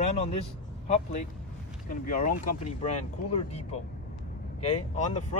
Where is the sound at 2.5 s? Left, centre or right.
Left.